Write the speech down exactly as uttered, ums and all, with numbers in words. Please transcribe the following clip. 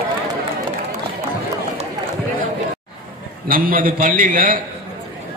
நமது பள்ளியில.